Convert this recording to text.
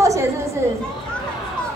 血是不是？